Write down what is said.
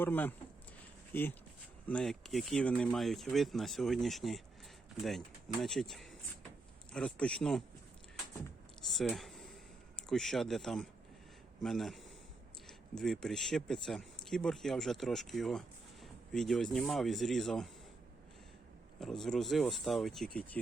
Форми і на які вони мають вид на сьогоднішній день. Значить, розпочну з куща, де там в мене дві прищепи. Це кіборг, я вже трошки його відео знімав і зрізав, розгрузив, оставив тільки ті.